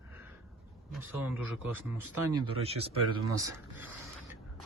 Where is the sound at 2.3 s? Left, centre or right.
Centre.